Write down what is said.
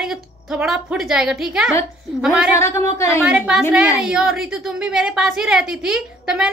थोड़ा फूट जाएगा, ठीक है? हमारे सारा कमाओ हमारे पास रह रही हो और रितु तुम भी मेरे पास ही रहती थी, तो मैंने।